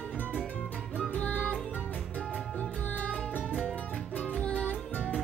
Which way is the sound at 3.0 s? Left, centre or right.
Left.